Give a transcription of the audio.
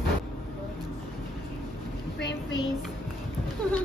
Frame face.